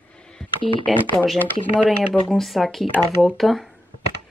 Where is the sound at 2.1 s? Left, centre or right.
Centre.